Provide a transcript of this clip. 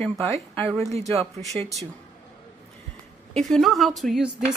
By. I really do appreciate you. If you know how to use this